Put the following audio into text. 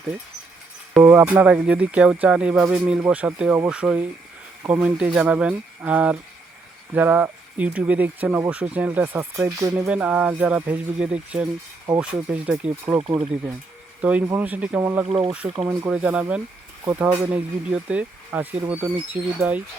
তো আপনারা যদি কেউ চান এভাবে মিল বসাতে, অবশ্যই কমেন্টে জানাবেন। আর যারা ইউটিউবে দেখছেন অবশ্যই চ্যানেলটা সাবস্ক্রাইব করে নেবেন, আর যারা ফেসবুকে দেখছেন অবশ্যই পেজটাকে ফলো করে দিবেন। তো ইনফরমেশনটি কেমন লাগলো অবশ্যই কমেন্ট করে জানাবেন। কথা হবে নেক্সট ভিডিওতে। আজকের মতো নিচ্ছি বিদায়।